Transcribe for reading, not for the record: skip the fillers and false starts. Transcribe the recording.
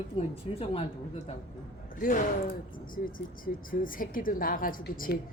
어떤 건 짐승한테 얻어다고. 그래요. 저 새끼도 낳아가지고 제.